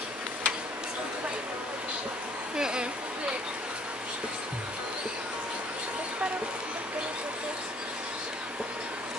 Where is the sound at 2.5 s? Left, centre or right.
Right.